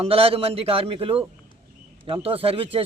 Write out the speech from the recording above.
వందలాది మంది కార్మికులు ఎంతో సర్వీస్ చేసి.